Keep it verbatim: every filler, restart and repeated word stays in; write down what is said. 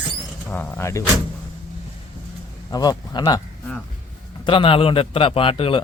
ആ, അടിപൊളി. അപ്പം അണ്ണാ, എത്ര നാൾ കൊണ്ട് എത്ര പാട്ടുകൾ?